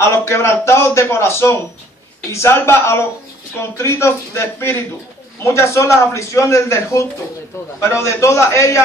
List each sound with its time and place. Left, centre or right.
0.0 s a man's voice: left